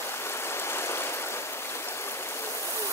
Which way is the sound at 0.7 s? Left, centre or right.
Left.